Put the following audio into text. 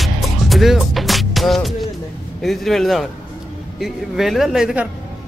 ഇത് ഇച്ചിരി വലുതാണ്. വലുതല്ല, ഇത്.